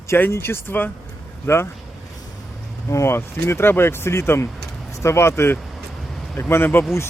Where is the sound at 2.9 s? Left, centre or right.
Left.